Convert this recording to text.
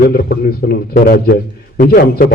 देवेंद्र फडणवीसांचं राज्य आहे, म्हणजे आमचं.